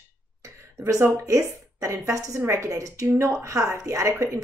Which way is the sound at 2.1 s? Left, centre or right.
Right.